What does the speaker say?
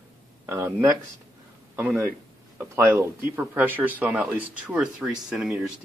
Next, I'm going to apply a little deeper pressure, so I'm at least 2 or 3 centimeters